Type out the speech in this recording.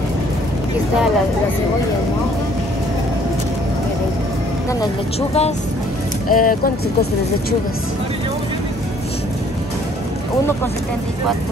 Aquí está la cebolla, ¿no? Miren, están las lechugas. ¿Cuánto es el costo de las lechugas? 1.74.